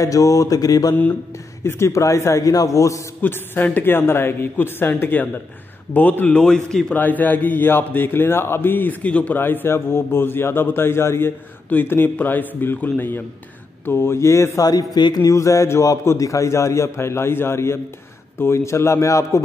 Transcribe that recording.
जो तकरीबन इसकी प्राइस आएगी ना वो कुछ सेंट के अंदर आएगी, कुछ सेंट के अंदर, बहुत लो इसकी प्राइस आएगी, ये आप देख लेना। अभी इसकी जो प्राइस है वो बहुत ज़्यादा बताई जा रही है, तो इतनी प्राइस बिल्कुल नहीं है। तो ये सारी फेक न्यूज़ है जो आपको दिखाई जा रही है, फैलाई जा रही है। तो इंशाल्लाह मैं आपको।